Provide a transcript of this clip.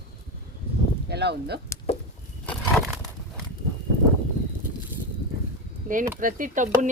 ఎలా ఉందో. నేను ప్రతి టబ్బుని.